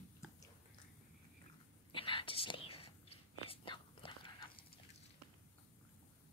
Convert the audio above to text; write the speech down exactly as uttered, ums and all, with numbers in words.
And I'll just leave this. No, no, no, no.